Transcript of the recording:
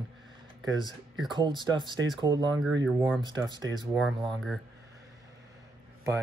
because your cold stuff stays cold longer, your warm stuff stays warm longer. But